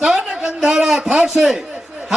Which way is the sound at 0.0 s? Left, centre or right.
Centre.